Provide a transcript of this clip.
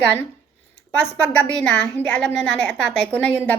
Pas paggabi na, hindi alam na nanay at tatay ko na yung.